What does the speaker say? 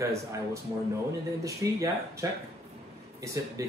I was more known in the industry? Yeah, check. Is it